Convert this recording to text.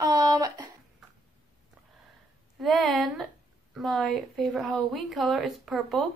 Then my favorite Halloween color is purple.